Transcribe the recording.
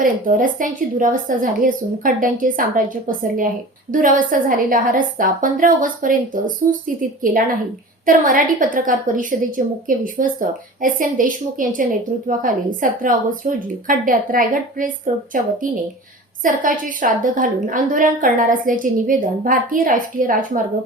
पर्यंत रस्त्यांची दुरावस्था झाली असून खड्ड्यांचे साम्राज्य पसरले आहे. दुरावस्था झालेला हा रस्ता 15 ऑगस्टपर्यंत सुस्थितीत केला नाही तर मराठी पत्रकार परिषदेचे मुख्य विश्वस्त SM Deshmukh यांच्या नेतृत्वाखाली 17 ऑगस्ट रोजी खड्ड्यात रायगड प्रेस क्लबच्या वतीने सरकारचे श्राद्ध घालून आंदोलन करणार असल्याचे निवेदन भारतीय राष्ट्रीय राजमार्ग.